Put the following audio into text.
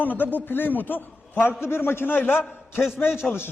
Sonra da bu Plymouth'u farklı bir makinayla kesmeye çalışacağız.